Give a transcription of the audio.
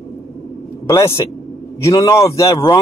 Bless it. You don't know if that wrong.